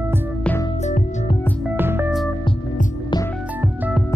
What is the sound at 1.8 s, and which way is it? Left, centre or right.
Music, centre.